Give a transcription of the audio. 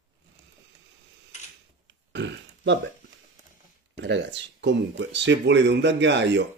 Vabbè, ragazzi, comunque, se volete un dagaio,